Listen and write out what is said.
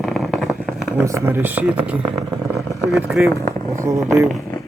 Ось на решітки. Відкрив, охолодив.